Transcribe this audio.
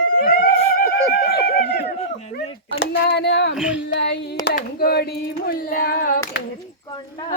ഒന്നാന മുല്ല ഇളങ്കൊടി മുല്ല.